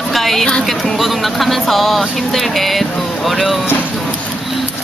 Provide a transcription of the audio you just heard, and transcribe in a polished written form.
가까이 함께 동고동락하면서 힘들게 또 어려운 또.